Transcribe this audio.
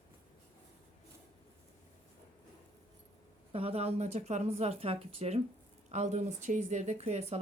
Daha da alınacaklarımız var takipçilerim. Aldığımız çeyizleri de köye.